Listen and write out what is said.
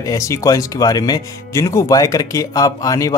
ऐसी कॉइन्स के बारे में जिनको बाय करके आप आने